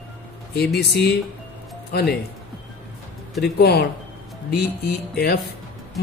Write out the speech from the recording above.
ABC અને ત્રિકોણ DEF.